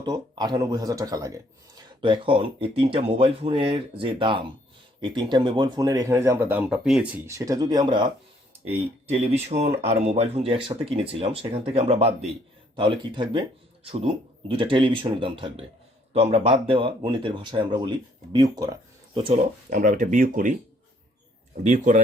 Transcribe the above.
কত? 98,000 টাকা লাগে। তো এখন এই তিনটা মোবাইল ফোনের যে দাম, এই তিনটা মোবাইল ফোনের এখানে যে আমরা দামটা পেয়েছি, সেটা যদি আমরা এই টেলিভিশন আর মোবাইল ফোন যে একসাথে কিনেছিলাম সেখান থেকে আমরা বাদ দিই, তাহলে কি থাকবে? শুধু দুইটা টেলিভিশনের দাম থাকবে। তো আমরা বাদ দেওয়া গণিতের ভাষায় আমরা বলি বিয়োগ করা। তো চলো আমরা এটা বিয়োগ করি। বিয়োগ করার